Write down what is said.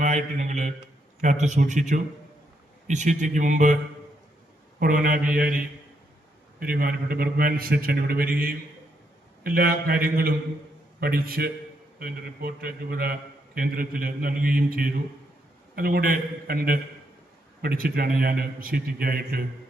ആയിട്ട് നിങ്ങൾ കാത്തു സൂക്ഷിച്ചു. വിശുദ്ധിക്ക് മുമ്പ് കൊറോണ വികാരി ബഹുമാനപ്പെട്ട ബർഗ്മാൻ സെക്ഷൻ ഇവിടെ വരികയും എല്ലാ കാര്യങ്ങളും പഠിച്ച് അതിന്റെ റിപ്പോർട്ട് രൂപത കേന്ദ്രത്തിൽ നൽകുകയും ചെയ്തു. അതുകൂടെ കണ്ട് പഠിച്ചിട്ടാണ് ഞാൻ വിശുദ്ധിക്കായിട്ട്.